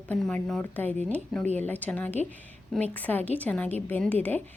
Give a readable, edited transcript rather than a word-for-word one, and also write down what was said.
Open ಮಾಡಿ ನೋಡ್ತಾ ಇದ್ದೀನಿ. ನೋಡಿ, ಎಲ್ಲ ಚೆನ್ನಾಗಿ ಮಿಕ್ಸ್ ಆಗಿ ಚೆನ್ನಾಗಿ ಬೆಂದಿದೆ.